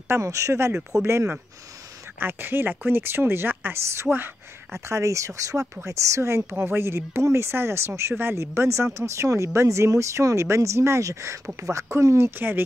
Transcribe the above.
Pas mon cheval le problème. À créer la connexion déjà à soi, à travailler sur soi pour être sereine, pour envoyer les bons messages à son cheval, les bonnes intentions, les bonnes émotions, les bonnes images, pour pouvoir communiquer avec.